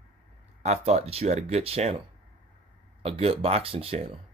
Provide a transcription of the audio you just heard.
I thought that you had a good channel, a good boxing channel.